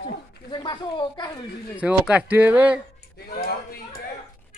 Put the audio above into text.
Sing masuk akeh lho isine. Sing akeh dhewe.